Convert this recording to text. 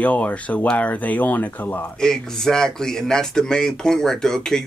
are, so why are they on a collage? Exactly, and that's the main point right there. Okay, you